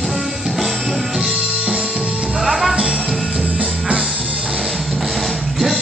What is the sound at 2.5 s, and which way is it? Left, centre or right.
Music, centre.